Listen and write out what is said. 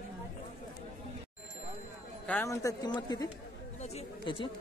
काय म्हणतात, किंमत किती त्याची?